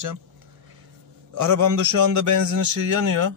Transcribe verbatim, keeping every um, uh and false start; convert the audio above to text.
Arabamda şu anda benzin ışığı yanıyor.